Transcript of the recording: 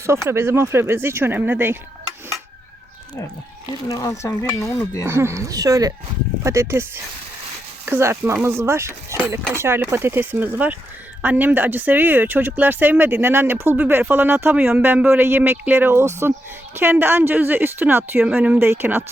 Sofra bezi mofra bezi hiç önemli değil. Öyle. Birini alsan birini onu diyemem. Şöyle patates kızartmamız var. Şöyle kaşarlı patatesimiz var. Annem de acı seviyor. Çocuklar sevmediğinden anne pul biber falan atamıyorum. Ben böyle yemeklere olsun. Kendi anca üstüne atıyorum önümdeyken.